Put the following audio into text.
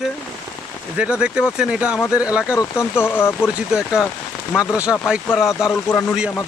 যেটা দেখতে পাচ্ছেন এটা আমাদের এলাকার অত্যন্ত পরিচিত একটা মাদ্রাসা, পাইকপাড়া দারুল কোরআন নুরিয়া।